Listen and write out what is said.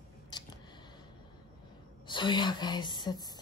So yeah, guys, that's